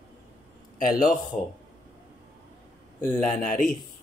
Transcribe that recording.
El ojo. La nariz.